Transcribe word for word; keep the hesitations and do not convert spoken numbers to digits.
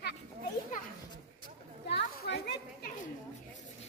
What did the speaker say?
Da.